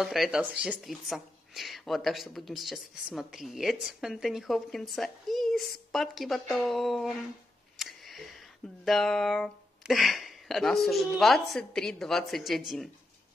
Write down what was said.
Завтра это осуществится. Вот, так что будем сейчас это смотреть, Энтони Хопкинса, и спадки потом. Да. У нас уже 23:21.